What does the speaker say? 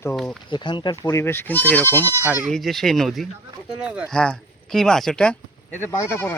তো এখানকার পরিবেশ কিন্তু এরকম। আর এই যে সেই নদী, হ্যাঁ কি মাছ ওটা? এটা বাগদা পোনা।